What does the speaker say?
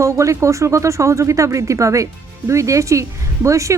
ভৌগোলিক কৌশলগত সহযোগিতা বৃদ্ধি পাবে। দুই দেশই বৈশ্বিক।